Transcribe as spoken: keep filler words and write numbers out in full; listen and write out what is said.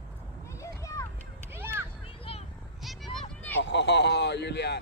Oh, Julia.